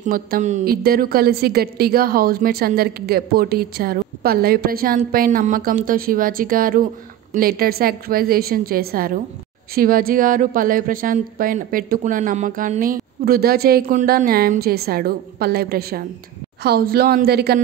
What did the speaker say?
మొత్తం ఇద్దరు కలిసి గట్టిగా హౌస్ మేట్స్ అందరికి పోటీ ఇచ్చారు. పల్లవి ప్రశాంత్ పై నమ్మకంతో శివాజీ గారు లెటర్ సాక్రిఫైజేషన్ చేశారు. శివాజీ గారు పల్లవి ప్రశాంత్ పై పెట్టుకున్న నమ్మకాన్ని వృధా చేయకుండా న్యాయం చేశాడు పల్లవి ప్రశాంత్. హౌస్లో అందరికన్నా.